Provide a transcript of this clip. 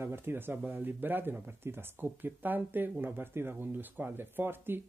La partita sabato al Liberati è una partita scoppiettante, una partita con due squadre forti.